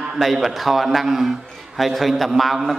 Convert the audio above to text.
នៃពធហ្នឹងហើយឃើញតែម៉ោងហ្នឹង។